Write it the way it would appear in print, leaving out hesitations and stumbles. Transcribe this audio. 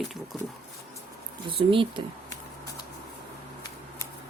Вокруг. Розумієте?